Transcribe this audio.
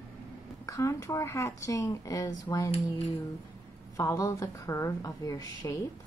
Contour hatching is when you follow the curve of your shape.